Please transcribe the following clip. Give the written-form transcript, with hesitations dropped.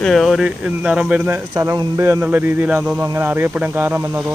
ഒരു നിറം വരുന്ന സ്ഥലമുണ്ട് എന്നുള്ള രീതിയിലാണെന്ന് തോന്നുന്നു അങ്ങനെ അറിയപ്പെടാൻ കാരണം എന്നാ.